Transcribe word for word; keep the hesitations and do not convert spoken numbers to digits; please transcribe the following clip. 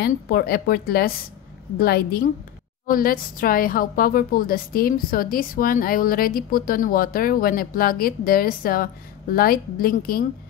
For effortless gliding. Now let's try how powerful the steam. So this one I already put on water. When I plug it, there is a light blinking.